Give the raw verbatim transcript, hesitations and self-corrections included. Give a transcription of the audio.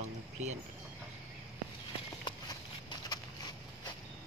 เปลี่ยน.